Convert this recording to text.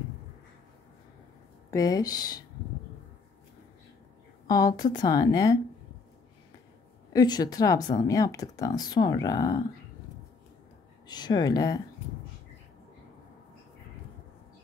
5, 6 tane üçlü trabzanımı yaptıktan sonra şöyle.